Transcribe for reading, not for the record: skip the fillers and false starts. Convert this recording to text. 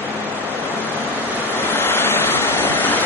(no speech)